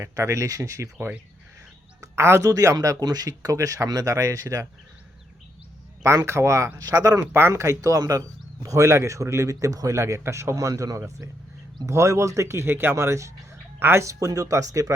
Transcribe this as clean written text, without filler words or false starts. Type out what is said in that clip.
একটা রিলেশনশিপ হয়। আজ যদি আমরা কোনো শিক্ষকের সামনে দাঁড়ায় সেটা পান খাওয়া, সাধারণ পান খাইতেও আমরা ভয় লাগে, শরীরের ভিতরে ভয় লাগে, একটা সম্মানজনক আছে। ভয় বলতে কি, হেকে আমার আজ পর্যন্ত আজকে প্রায়।